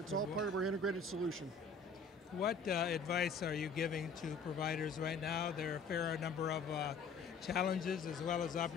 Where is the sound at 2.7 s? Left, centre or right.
Left.